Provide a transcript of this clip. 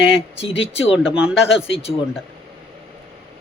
ചിരിച്ചുകൊണ്ട്, മന്ദഹസിച്ചുകൊണ്ട്.